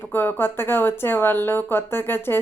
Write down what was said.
కొత్తగా వచ్చేవాళ్ళు, కొత్తగా.